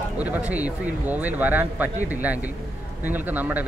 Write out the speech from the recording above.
ഒരു പക്ഷേ ഇഫിയിൽ ഗോവയിൽ വരാൻ പറ്റിയിട്ടില്ല എങ്കിൽ നിങ്ങൾക്ക് നമ്മുടെ